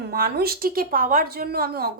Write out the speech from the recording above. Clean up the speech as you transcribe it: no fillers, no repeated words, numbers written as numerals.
মানুষটিকে পাওয়ার জন্য আমি।